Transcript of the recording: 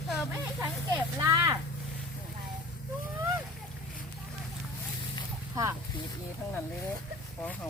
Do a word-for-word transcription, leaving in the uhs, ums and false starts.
เธอไม่ให้ฉันเก็บล่ะ ค่ะ ขีดอีทั้งนั้นเลยเด้ของเขา